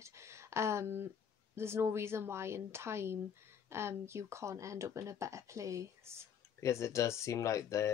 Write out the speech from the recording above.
There's no reason why in time you can't end up in a better place. Because it does seem like